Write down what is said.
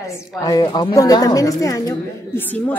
Ha Donde también este año hicimos.